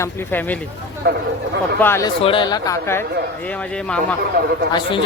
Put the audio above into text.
आपली फॅमिली. पप्पा आले सोडायला, काका आहेत, हे माझे मामा अश्विन.